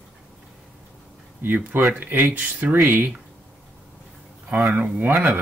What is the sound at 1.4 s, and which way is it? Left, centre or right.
Speech, right.